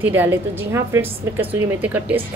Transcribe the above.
डाले। तो जी हाँ फ्रेंड्स, इसमें कसूरी मेथी का टेस्ट।